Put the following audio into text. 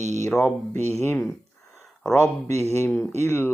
রব্বিহিম, রব্বিহিম।